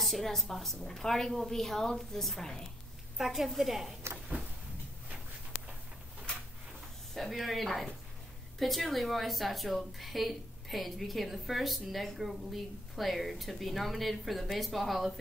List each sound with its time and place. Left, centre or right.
0.0 s a woman's voice: centre
3.2 s a woman's voice: centre
7.2 s a woman's voice: centre